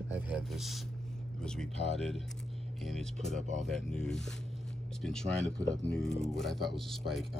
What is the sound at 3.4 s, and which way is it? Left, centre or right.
Speech, right.